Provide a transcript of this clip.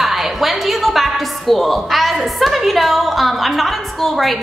When do you go back to school? As some of you know, I'm not in school right